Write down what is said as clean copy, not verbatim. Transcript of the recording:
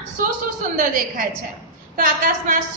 શું શું સુંદર દેખાય છે? તો આકાશમાં.